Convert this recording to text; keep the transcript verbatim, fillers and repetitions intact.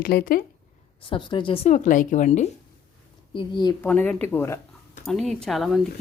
అట్లయితే సబ్స్క్రైబ్ చేసి ఒక లైక్ ఇవ్వండి. ఇది పొనగంటి కూర అని చాలామందికి.